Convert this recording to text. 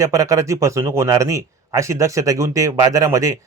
त्या प्रकारची फसवणूक होणार नाही अशी दक्षता घेऊन ते बाजारामध्ये.